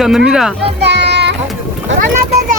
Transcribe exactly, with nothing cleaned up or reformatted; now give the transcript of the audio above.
Mira. Bana. Bana.